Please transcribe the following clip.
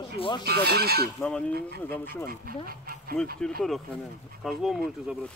Ваши заберите, нам они не нужны, да, зачем они? Да. Мы территорию охраняем. Козлов можете забрать.